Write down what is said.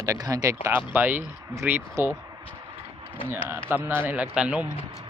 Daghan kay tabay, gripo. Unya tamnan nila tanom.